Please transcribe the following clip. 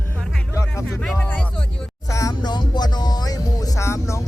ขอถ่ายรูป ยอดครับสุดยอด ไม่เป็นไรสดอยู่ สามหนองบัวน้อย หมู่3หนอง